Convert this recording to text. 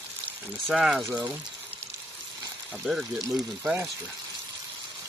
And the size of them, I better get moving faster.